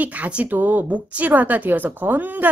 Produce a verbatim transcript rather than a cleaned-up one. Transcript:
가지도 목질화가 되어서 건강.